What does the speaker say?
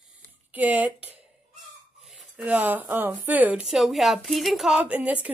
Get the food. So we have peas and cob in this.